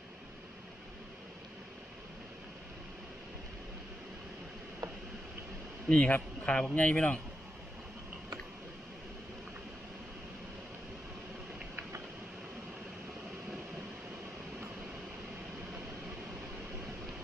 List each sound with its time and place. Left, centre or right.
5.9 s speech: left